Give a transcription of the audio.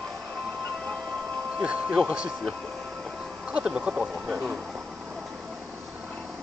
いや、おかしいっすよ。かかってるのかかってますもんね。うん。